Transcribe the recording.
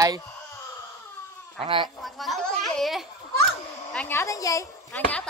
Bạn này. Bạn tên gì? Bạn nhỏ tên gì? Bạn nhỏ.